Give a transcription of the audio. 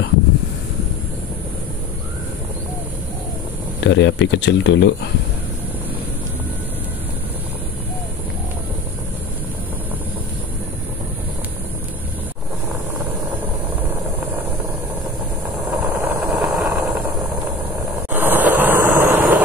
Dari api kecil dulu.